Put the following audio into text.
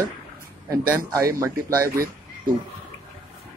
and then I multiply with 2.